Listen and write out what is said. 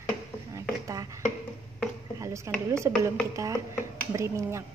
Nah, kita haluskan dulu sebelum kita beri minyak.